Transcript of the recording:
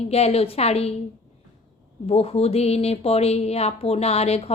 গেল ছাড়ি। বহুদিন পরে আপনার।